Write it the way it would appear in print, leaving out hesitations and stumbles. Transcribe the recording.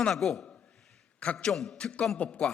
하고 각종 특검법과.